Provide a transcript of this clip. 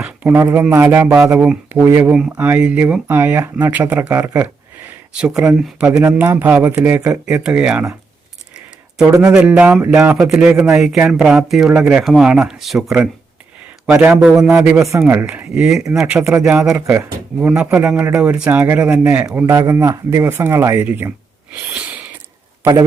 പുണർതം നാലാം പാദവും പൂയവും ആയില്യവും ആയ നക്ഷത്രക്കാർക്ക് ശുക്രൻ 11-ാം ഭാവത്തിലേക്ക് എത്തുകയാണ്. തൊടുന്നതെല്ലാം ലാഭത്തിലേക്ക് നയിക്കാൻ പ്രാപ്തിയുള്ള ഗ്രഹമാണ് ശുക്രൻ. വരാൻ പോകുന്ന ദിവസങ്ങൾ ഈ നക്ഷത്ര ജാതർക്ക് ഗുണഫലങ്ങളുടെ ഒരു ചാകര തന്നെ ഉണ്ടാകുന്ന ദിവസങ്ങളായിരിക്കും. പല.